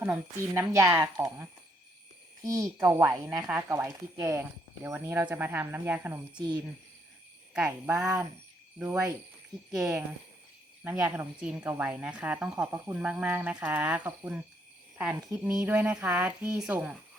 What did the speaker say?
ขนมจีนน้ำยาของ พี่กะไหวนะคะกะไหวพริกแกง เดี๋ยววันนี้เราจะมาทำน้ำยาขนมจีน ไก่บ้านด้วยพริกแกง น้ำยาขนมจีนกะไหวนะคะ ต้องขอบพระคุณมากๆนะคะ ขอบคุณ ผ่านคลิปนี้ด้วยนะคะที่ส่ง